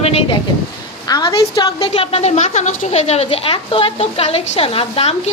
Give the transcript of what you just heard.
এই দেখেন, আমাদের স্টক দেখলে আপনাদের মাথা নষ্ট হয়ে যাবে যে এত এত কালেকশন, আর দাম।